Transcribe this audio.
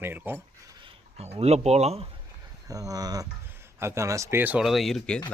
பண்ணியிருக்கோம். உள்ளே போகலாம், அதுக்கான ஸ்பேஸோடு தான் இருக்குது.